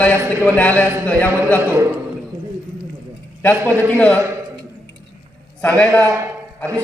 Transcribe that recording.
असतं किंवा न्यायालय असतं यामध्ये जातो. त्याच पद्धतीनं सांगायला अतिशय.